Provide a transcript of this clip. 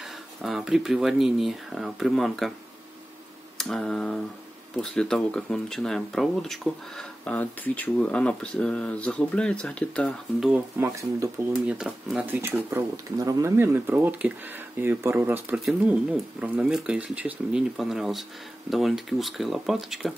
При приводнении приманка, после того, как мы начинаем проводочку твичевую, она заглубляется где-то до максимум до полуметра на твичевой проводке. На равномерной проводке я ее пару раз протянул, ну, равномерка, если честно, мне не понравилась. Довольно-таки узкая лопаточка.